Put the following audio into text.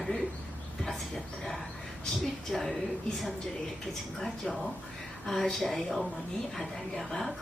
다스렸더라. 11절 2, 3절에 이렇게 증거하죠. 아하시야의 어머니 아달랴가.